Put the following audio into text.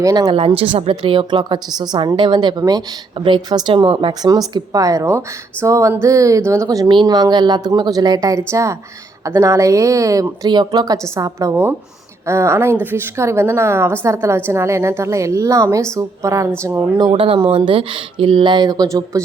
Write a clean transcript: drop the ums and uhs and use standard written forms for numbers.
நாங்கள் லஞ்சு சாப்பிட 3 ஓ கிளாக் ஆச்சு. ஸோ சண்டே வந்து எப்போவுமே பிரேக்ஃபாஸ்ட்டே மேக்ஸிமம் ஸ்கிப் ஆயிரும். ஸோ வந்து இது வந்து கொஞ்சம் மீன் வாங்க எல்லாத்துக்குமே கொஞ்சம் லேட் ஆயிடுச்சா, அதனாலயே 3 ஓ கிளாக் ஆச்சு சாப்பிடவும். ஆனால் இந்த ஃபிஷ் கறி வந்து நான் அவசரத்தில் வச்சனால என்னன்னு தெரில, எல்லாமே சூப்பராக இருந்துச்சுங்க. ஒன்று கூட நம்ம வந்து இல்லை இது கொஞ்சம் உப்பு.